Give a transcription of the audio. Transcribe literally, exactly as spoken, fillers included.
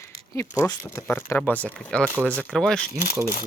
І просто тепер треба закрити. Але коли закриваєш, інколи.